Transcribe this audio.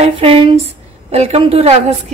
Hi friends, welcome to Radha's.